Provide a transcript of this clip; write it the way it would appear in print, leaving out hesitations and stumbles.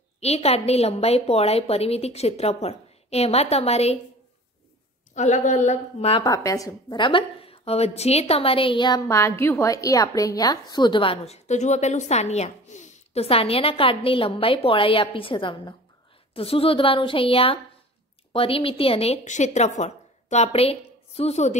એ કાર્ડની લંબાઈ, પહોળાઈ, પરિમિતિ, ક્ષેત્રફળ, એમાં તમારે અલગ અલગ માપ આપ્યા છે, બરાબર? હવે જે તમારે અહીંયા માગ્યું હોય એ આપણે અહીંયા શોધવાનું છે. તો જુઓ, પેલું સાનિયા, તો સાનિયાના કાર્ડની લંબાઈ, પહોળાઈ આપી છે તમને. તો શું શોધવાનું છે અહીંયા? પરિમિતિ અને ક્ષેત્રફળ. તો આપણે શું શોધી?